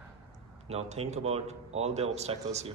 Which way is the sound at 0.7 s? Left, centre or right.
Right.